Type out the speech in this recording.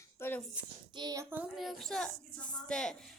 Böyle diye yapalım mı yoksa işte.